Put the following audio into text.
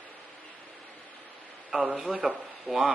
Oh, there's like a plum.